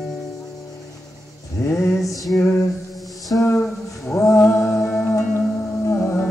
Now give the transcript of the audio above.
Tes yeux se voilent.